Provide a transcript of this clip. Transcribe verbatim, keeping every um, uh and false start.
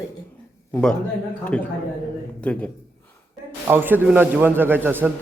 बरं, ठीक ठीक आहे. औषधविना जीवन जगायचं असेल.